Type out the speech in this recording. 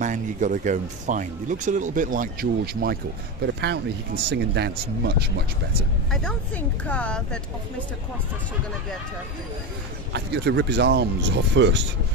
Man you got to go and find. He looks a little bit like George Michael, but apparently he can sing and dance much, much better. I don't think that of Mr. Costas you're going to get. I think you have to rip his arms off first.